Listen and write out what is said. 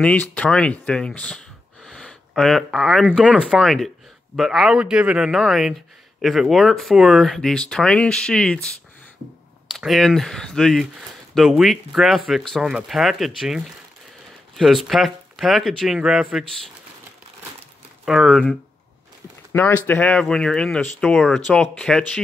These tiny things. I'm going to find it, but I would give it a 9 if it weren't for these tiny sheets and the weak graphics on the packaging, because packaging graphics are nice to have when you're in the store. It's all catchy.